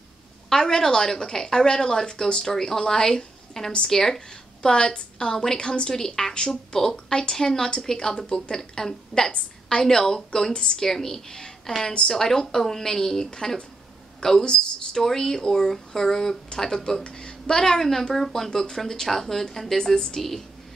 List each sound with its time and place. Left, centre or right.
0.5 s speech: centre
4.6 s speech: left
10.9 s speech: centre
15.0 s speech: centre